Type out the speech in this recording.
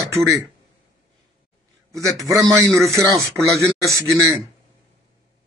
Touré. Vous êtes vraiment une référence pour la jeunesse guinéenne.